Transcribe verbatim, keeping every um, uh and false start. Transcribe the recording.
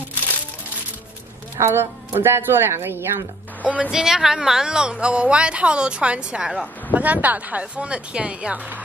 好了，我再做两个一样的。我们今天还蛮冷的，我外套都穿起来了，好像打台风的天一样。